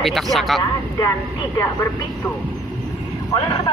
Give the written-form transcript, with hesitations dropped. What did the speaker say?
Pitak Saka. Dan tidak berpintu. Oleh sebab